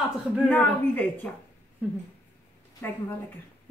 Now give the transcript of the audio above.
Laten gebeuren. Nou, wie weet, ja. Lijkt me wel lekker.